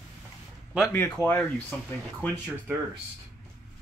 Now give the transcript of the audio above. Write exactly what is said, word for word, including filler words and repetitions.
Let me acquire you something to quench your thirst.